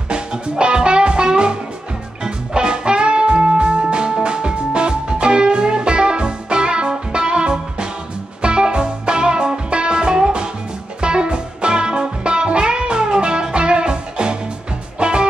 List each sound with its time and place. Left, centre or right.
0.1 s music: right